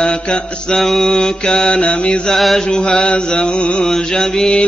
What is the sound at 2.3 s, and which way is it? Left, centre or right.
Mantra, centre.